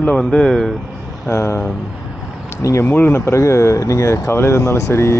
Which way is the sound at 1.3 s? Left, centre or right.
Left.